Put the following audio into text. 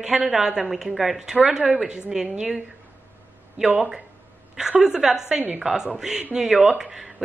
Canada, then we can go to Toronto, which is near New York. I was about to say Newcastle. New York,